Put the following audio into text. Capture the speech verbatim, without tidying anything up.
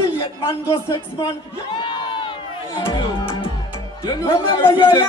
Man go sex man. You know Remember your